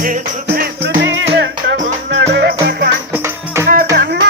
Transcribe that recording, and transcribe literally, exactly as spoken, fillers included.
యేసుక్రీస్తు నీ వెంట ఉన్నాడు. ప్రపంచ.